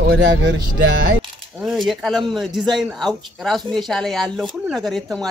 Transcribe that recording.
ወደ ሀገርሽ ዳይ። የቀለም ዲዛይን አውጭ ራሱን የቻለ ያለው ሁሉ ነገር የተሟላ።